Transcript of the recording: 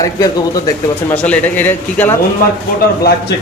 আরেক পেয়ার কবুতর দেখতে পাচ্ছেন মাশাআল্লাহ। এটা কি colour? Moonmark potter black check.